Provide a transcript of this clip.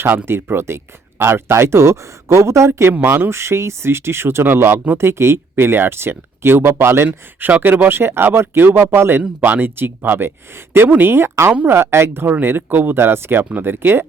শান্তির প্রতীক। আর তাই তো কবুতরকে মানুষ সেই সৃষ্টির সূচনা লগ্ন থেকেই পেলে আসছেন। কেউ বা পালেন শখের বসে, আবার কেউ বা পালেন বাণিজ্যিকভাবে। তেমনি আমরা এক ধরনের কবুতর আজকে আপনাদেরকে